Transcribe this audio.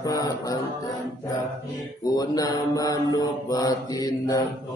Balañca bhikkhūnamanuppadinnaṃ,